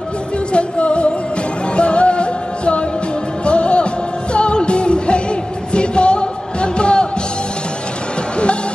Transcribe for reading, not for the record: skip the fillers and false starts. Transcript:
天朝相告，不再玩火，收斂起似火眼波。